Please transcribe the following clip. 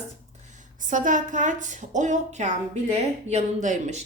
Sadakat o yokken bile yanındaymış.